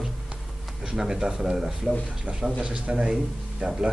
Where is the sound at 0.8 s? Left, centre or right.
Centre; by 3.1 s right.